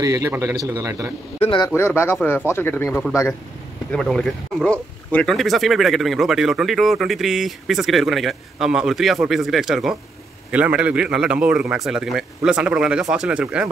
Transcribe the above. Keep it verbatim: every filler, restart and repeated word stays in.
எக்லே பண்ணுற கண்டிஷன் இதெல்லாம் எடுத்துறேன். விருதுநகர் ஒரே ஒரு back of fossil கேட்டிருப்பீங்க bro, full back இது மட்டும் உங்களுக்கு ப்ரோ. ஒரு டுவெண்ட்டி பீஸா ஃபீமேல் பீடா கேட்டிருப்பீங்க ப்ரோ. பட் இதில் twenty two twenty three pieces கிட்ட இருக்கும்னு நினைக்கிறேன். ஆமாம், ஒரு three R four pieces கிட்ட எக்ஸ்ட்ரா இருக்கும். எல்லாம் மெட்டல் பிரீட், நல்ல டம்போடு இருக்கும் மேக்ஸ் எல்லாத்துக்குமே. உள்ள சண்டை போடக்கூடாது, ஃபாஸ்டில் வச்சிருக்கேன்.